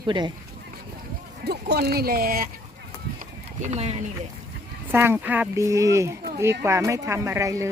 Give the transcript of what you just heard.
ผู้ใด ทุกคนนี่แหละ ที่มานี่แหละ สร้างภาพดี ดีกว่าไม่ทำอะไรเลย